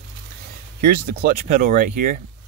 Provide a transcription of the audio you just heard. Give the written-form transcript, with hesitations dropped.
Here's the clutch pedal right here.